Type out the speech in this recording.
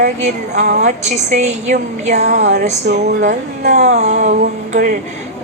உலகில் ஆட்சி செய்யும் யா ரசூலல்லாஹ் உங்கள்.